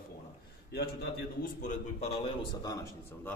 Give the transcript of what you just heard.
Ja ću dati jednu usporedbu i paralelu sa današnjicom.